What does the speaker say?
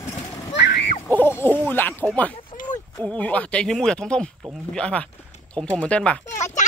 អូអូឡានធំហ៎អូអាចៃនេះមួយធំធំធំយកបាទធំធំមែនទែនបាទ។